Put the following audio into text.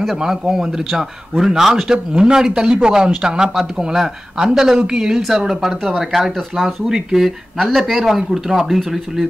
பயங்கரமான கோவம் வந்துருச்சான். ஒரு 4 ஸ்டெப் முன்னாடி தள்ளி போக ஆரம்பிச்சிட்டாங்கன்னா பார்த்துக்கோங்களேன். அந்த அளவுக்கு எழில் சாரோட படத்தில் வர கேரக்டர்ஸ்லாம் சூரிக்கு நல்ல பேர் வாங்கி கொடுத்துரும் அப்படின்னு சொல்லி.